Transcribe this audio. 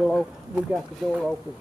We got the door open.